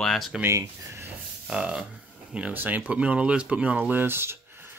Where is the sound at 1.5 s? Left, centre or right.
Centre.